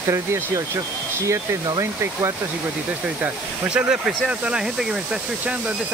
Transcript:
318-794-5330. Un saludo especial a toda la gente que me está escuchando. ¿Dónde está?